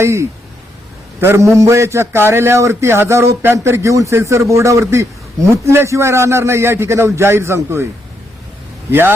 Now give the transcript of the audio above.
नाही तर मुंबईच्या कार्यालयावरती हजारो पॅन्थर घेऊन सेन्सर बोर्डावरती मुतल्याशिवाय राहणार नाही, या ठिकाणाहून जाहीर सांगतोय. या.